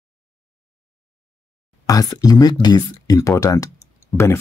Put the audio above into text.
As you make this important benefit.